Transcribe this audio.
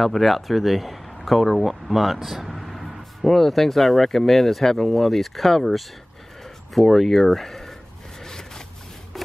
Help it out through the colder months. One of the things I recommend is having one of these covers for your